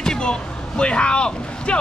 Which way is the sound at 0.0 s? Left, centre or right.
Centre.